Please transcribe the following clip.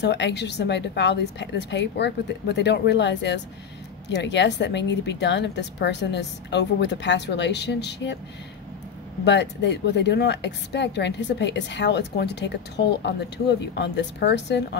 So anxious for somebody to file this paperwork, but what they don't realize is, you know, yes, that may need to be done if this person is over with a past relationship, but what they do not expect or anticipate is how it's going to take a toll on the two of you, on this person,